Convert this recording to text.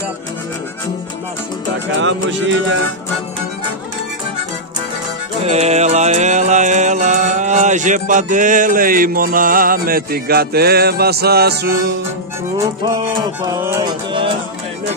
Να σου τα κάμω χίλια. Έλα, έλα, έλα, Άγιε Παντελεήμονα, με την κατέβασά σου. Όπα, όπα, όπα, με